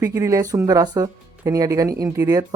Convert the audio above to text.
केलेली आहे. सुंदर असं त्यांनी या ठिकाणी इंटिरियर.